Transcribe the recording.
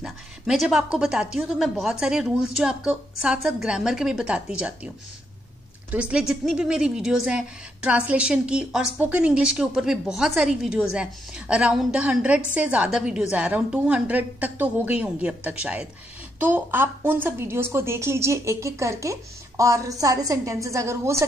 मैं जब आपको बताती हूँ तो मैं बहुत सारे रूल्स जो आपको साथ साथ ग्रामर के भी बताती जाती हूँ, तो इसलिए जितनी भी मेरी वीडियोस हैं ट्रांसलेशन की और स्पोकन इंग्लिश के ऊपर भी बहुत सारी वीडियोस हैं, अराउंड 100 से ज़्यादा वीडियोस हैं, अराउंड 200 तक तो हो गई होंगी अब तक शायद। तो आप उन सब वीडियोस को देख लीजिए एक एक करके, और सारे सेंटेंसेस अगर हो सके।